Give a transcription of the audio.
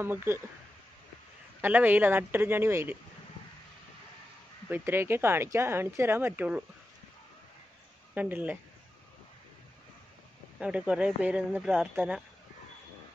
നമുക്ക് നല്ല വെയിലാണ്, നട്ടൊരു വെയിൽ. അപ്പോൾ ഇത്രയൊക്കെ കാണിച്ചു തരാൻ പറ്റുള്ളൂ. കണ്ടില്ലേ, അവിടെ കുറേ പേര് നിന്ന് പ്രാർത്ഥന.